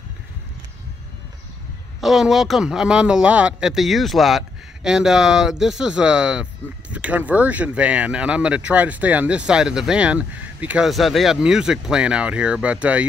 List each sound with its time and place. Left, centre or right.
2.0 s speech: centre; by 10.8 s right
10.9 s speech: centre